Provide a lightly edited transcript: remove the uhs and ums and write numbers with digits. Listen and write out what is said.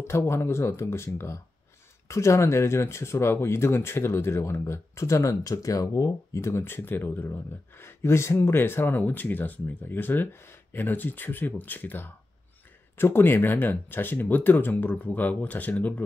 좋다고 하는 것은 어떤 것인가? 투자하는 에너지는 최소로 하고 이득은 최대로 얻으려고 하는 것. 투자는 적게 하고 이득은 최대로 얻으려고 하는 것. 이것이 생물의 살아가는 원칙이지 않습니까? 이것을 에너지 최소의 법칙이다. 조건이 애매하면 자신이 멋대로 정보를 부과하고 자신의 논리로.